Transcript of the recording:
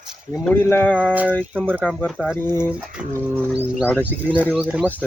हे मुळीला एक नंबर काम करतं आणि झाडाची ग्रीनरी वगैरे मस्त.